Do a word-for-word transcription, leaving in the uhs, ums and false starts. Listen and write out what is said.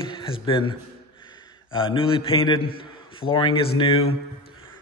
Has been uh, newly painted, flooring is new.